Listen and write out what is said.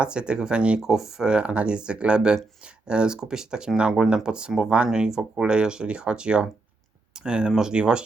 Tych wyników analizy gleby. Skupię się takim na ogólnym podsumowaniu i w ogóle jeżeli chodzi o możliwości.